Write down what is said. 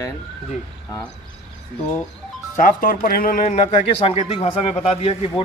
जी हाँ, तो साफ तौर पर इन्होंने न कह के सांकेतिक भाषा में बता दिया कि वोट।